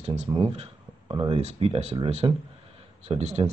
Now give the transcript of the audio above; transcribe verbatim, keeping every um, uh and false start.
Distance moved, another is speed, acceleration. So distance.